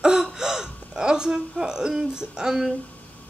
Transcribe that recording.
Also, und.